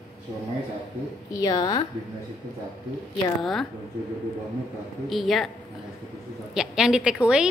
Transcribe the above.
Siomay satu. Iya. Big Nice itu satu. Iya. Bonsai Bamur satu. Iya. Ya, yang di take away.